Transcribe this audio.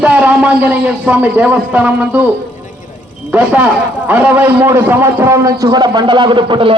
రామాంజనేయ స్వామి దేవస్థానం నందు గత 63 సంవత్సరాల నుంచి కూడా బండలాగుడు పోటీలు.